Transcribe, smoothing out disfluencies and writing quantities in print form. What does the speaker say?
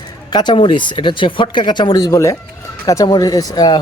কাঁচামরিচ, এটা হচ্ছে ফটকা কাঁচামরিচ বলে। কাঁচামরিচ।